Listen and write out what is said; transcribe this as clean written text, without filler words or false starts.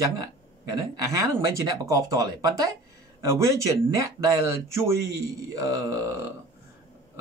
ចឹងឃើញទេអាហារហ្នឹងមិនមែនជាអ្នកបង្កផ្ទាល់ទេប៉ុន្តែវាជាអ្នកដែលជួយអឺ។